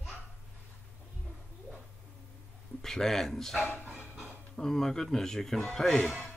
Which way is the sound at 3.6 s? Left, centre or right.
Left.